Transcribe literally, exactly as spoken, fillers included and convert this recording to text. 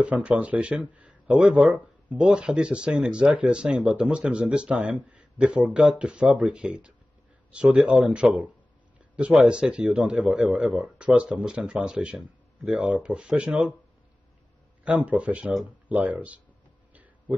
Different translation. However, both hadith is saying exactly the same, but the Muslims in this time, they forgot to fabricate. So they are in trouble. That's why I say to you, don't ever, ever, ever trust a Muslim translation. They are professional and professional liars.